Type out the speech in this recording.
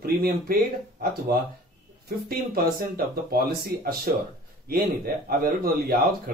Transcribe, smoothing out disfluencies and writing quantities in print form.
Premium paid ಅಥವಾ 15% of the policy assured ಏನಿದೆ, ಅವೆರಡರಲ್ಲಿ ಯಾವ್ದು?